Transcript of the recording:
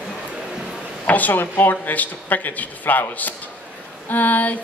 Also important is to package the flowers.